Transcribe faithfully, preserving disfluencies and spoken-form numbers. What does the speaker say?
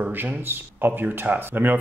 Versions of your test. Let me know.